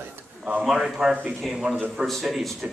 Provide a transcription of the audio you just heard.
Monterey Park became one of the first cities to